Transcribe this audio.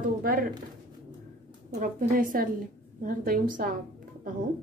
وبرق، وربنا يسلم. النهارده يوم صعب اهو.